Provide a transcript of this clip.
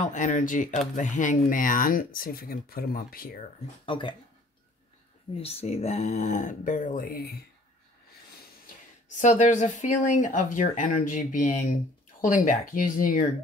Energy of the Hangman. Let's see if we can put them up here. Okay. Can you see that? Barely. So there's a feeling of your energy being holding back, using your